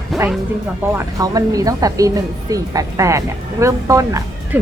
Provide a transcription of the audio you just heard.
แต่จริงๆแล้วประวัติเขามันมีตั้งแต่ปี 1488 เนี่ย เริ่มต้นอะถึง